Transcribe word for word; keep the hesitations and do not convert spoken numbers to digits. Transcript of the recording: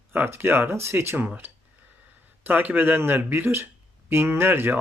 Artık yarın seçim var. Takip edenler bilir, binlerce.